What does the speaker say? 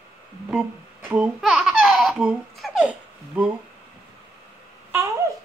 Boop, boop, boop, boop.